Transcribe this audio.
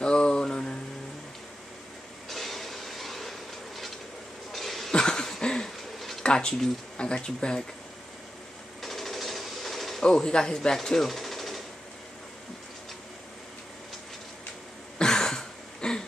Oh, no, no, no, no. Got you, dude. I got you back. Oh, he got his back too.